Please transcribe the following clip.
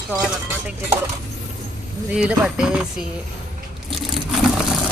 కావాలన్నమాట. ఇంక ఇప్పుడు నీళ్ళు పట్టేసి.